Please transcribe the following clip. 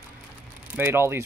Made all these